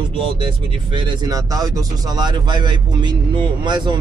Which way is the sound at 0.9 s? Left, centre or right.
Centre.